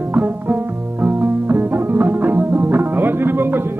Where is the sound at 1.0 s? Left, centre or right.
Right.